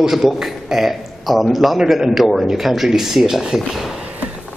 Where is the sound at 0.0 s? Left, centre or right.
Centre.